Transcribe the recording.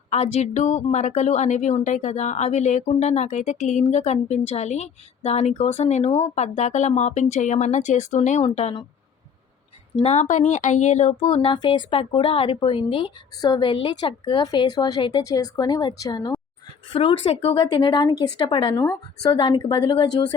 ఆ జిడ్డు మరకలు అనేవి ఉంటాయి కదా, అవి లేకుండా నాకైతే క్లీన్గా కనిపించాలి. దానికోసం నేను పద్దాకల మాపింగ్ చేయమన్నా చేస్తూనే ఉంటాను. నా పని అయ్యేలోపు నా ఫేస్ ప్యాక్ కూడా ఆరిపోయింది. సో వెళ్ళి చక్కగా ఫేస్ వాష్ అయితే చేసుకొని వచ్చాను. ఫ్రూట్స్ ఎక్కువగా తినడానికి ఇష్టపడను. సో దానికి బదులుగా జ్యూస్.